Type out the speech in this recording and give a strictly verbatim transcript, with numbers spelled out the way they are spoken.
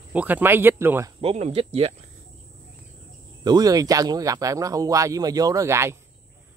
Quất hết mấy dít luôn à, bốn năm dít vậy á. Đuổi ngay chân nó gặp lại nó hôm qua vậy mà vô đó gài.